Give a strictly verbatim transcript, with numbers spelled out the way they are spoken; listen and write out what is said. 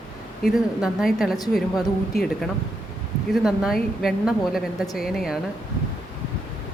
ഇത് നന്നായി തിളച്ച് വരുമ്പോൾ അത് ഊറ്റിയെടുക്കണം. ഇത് നന്നായി വെണ്ണ പോലെ വെന്ത ചേനയാണ്.